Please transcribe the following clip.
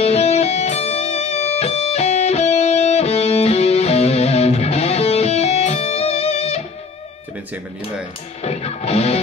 จะเป็นเสียงแบบนี้เลย